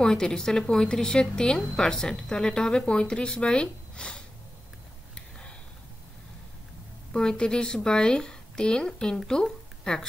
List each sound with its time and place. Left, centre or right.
0.0 s a woman's voice: centre
7.1 s a woman's voice: centre